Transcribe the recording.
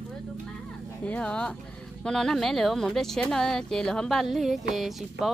Thì họ mà nó nằm mẹ lỡ mà biết chuyện nó chỉ là không bán li chỉ bao.